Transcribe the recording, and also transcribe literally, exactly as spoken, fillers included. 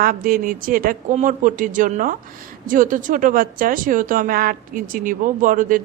মাপ দিয়ে নিচ্ছি। এটা কোমর পট্টির জন্য, যেহেতু ছোট বাচ্চা সেহেতু আমি আট ইঞ্চি নিব, বড়দের।